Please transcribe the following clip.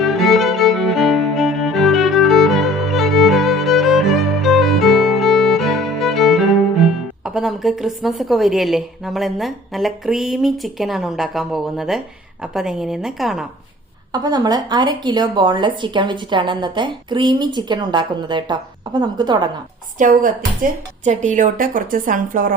അപ്പോൾ നമുക്ക് ക്രിസ്മസ് ഒക്കെ വരികയല്ലേ, നമ്മളിന്ന് നല്ല ക്രീമി ചിക്കനാണ് ഉണ്ടാക്കാൻ പോകുന്നത്. അപ്പോൾ അതെങ്ങനെയെന്ന് കാണാം. അപ്പോൾ നമ്മൾ 1/2 kilo boneless chicken വെച്ചിട്ടാണ് ഇന്നത്തെ ക്രീമി ചിക്കൻ ഉണ്ടാക്കുന്നത് കേട്ടോ. അപ്പോൾ നമുക്ക് തുടങ്ങാം. സ്റ്റൗ കത്തിച്ച് ചട്ടിയിലോട്ട് കുറച്ച് സൺഫ്ലവർ